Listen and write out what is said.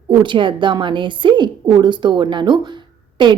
ఊడ్చేద్దాం అనేసి ఊడుస్తూ ఉన్నాను.